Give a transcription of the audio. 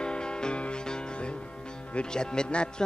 Rich at midnight.